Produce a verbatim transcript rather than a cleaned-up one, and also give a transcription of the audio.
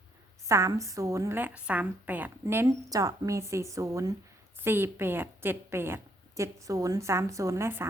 สามศูนย์ และ สามแปด เน้นเจาะมี สี่ศูนย์ สี่แปด เจ็ดแปด เจ็ดศูนย์ สามศูนย์ และ